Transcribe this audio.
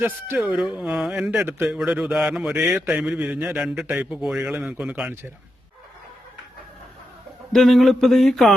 Just ഒരു എന്റെ അടുത്ത് ഇവിടെ ഒരു ഉദാഹരണം, ഒരേ ടൈമിൽ വിരിഞ്ഞ രണ്ട് ടൈപ്പ് കോഴികളെ നിങ്ങൾക്കൊന്ന് കാണിച്ചു തരാം. ഇത് നിങ്ങളിപ്പോൾ ഈ